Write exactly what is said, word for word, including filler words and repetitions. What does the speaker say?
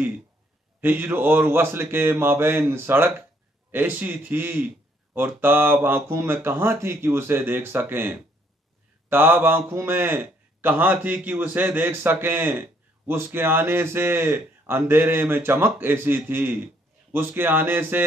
हिज्र और वसल के माबैन सड़क ऐसी थी। और ताब आंखों में कहाँ थी कि उसे देख सकें, ताब आंखों में कहाँ थी कि उसे देख सकें, उसके आने से अंधेरे में चमक ऐसी थी, उसके आने से।